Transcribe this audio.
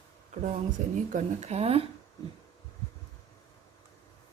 กรองใส่นี้ก่อนนะคะ